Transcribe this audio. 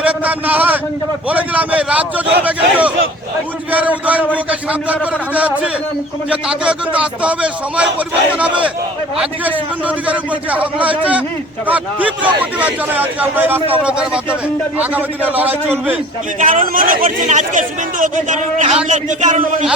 গ্রেপ্তার না হয়, বলে দিলাম এই রাজ্য জ্বলবে কিন্তু। কুচবিহারের উদয়ন গুহকে সাবধান করে দিতে যাচ্ছি যে তাকেও কিন্তু আসতে হবে, সময় পরিবর্তন হবে। আজকে শুভেন্দু অধিকারীর উপর যে হামলা হয়েছে তার তীব্র প্রতিবাদ জানাই আজকে আমরা এই রাস্তা অবরোধের মাধ্যমে। আগামী দিনে লড়াই চলবে। কি কারণ মনে করছেন আজকে শুভেন্দু অধিকারীর উপরে হামলার কি কারণ মনে?